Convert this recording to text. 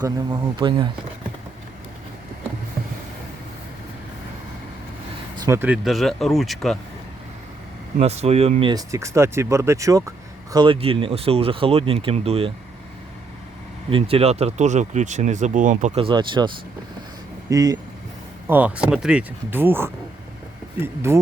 Не могу понять. Смотрите, даже ручка на своем месте. Кстати, бардачок холодильник, ось уже холодненьким дує. Вентилятор тоже включенный, забыл вам показать сейчас. И, смотрите, двух.